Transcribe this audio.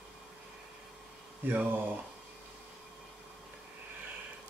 Joo.